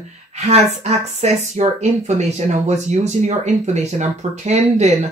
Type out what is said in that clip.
Has accessed your information and was using your information and pretending.